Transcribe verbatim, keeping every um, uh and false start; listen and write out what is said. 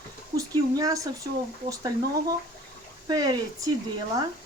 Кусків м'яса, всього остального перецідила.